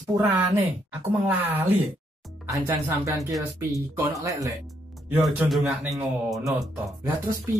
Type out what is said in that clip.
Sepurane, aku mang lali. Ancen sampean ki wis pikun kok, Lek, Lek. Ya aja ndongakne ngono to. Lah terus piye?